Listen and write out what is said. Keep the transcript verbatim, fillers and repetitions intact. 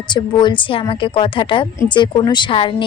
হচ্ছে বলছে আমাকে কথাটা যে কোনো সার নেই।